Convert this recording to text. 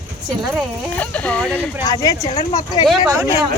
చిల్లరే. అదే చిల్లర మొత్తం.